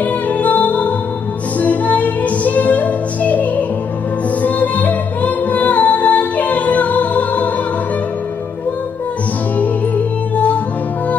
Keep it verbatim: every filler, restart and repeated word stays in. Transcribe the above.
の砂石打ちにすねてただけよ。私の。